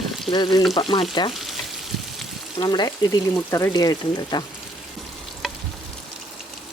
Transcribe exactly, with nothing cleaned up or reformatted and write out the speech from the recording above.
ഇത് ഇതിന് മാറ്റാം. നമ്മുടെ ഇഡ്ഡലി മുട്ട റെഡി ആയിട്ടുണ്ട് കേട്ടോ.